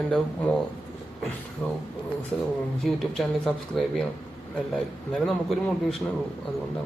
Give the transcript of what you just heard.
എന്റെ YouTube channel subscribe ചെയ്യണം എല്ലാവരും. എന്നാലും നമുക്കൊരു മോട്ടിവേഷൻ ഉള്ളൂ. അതുകൊണ്ടാണ്.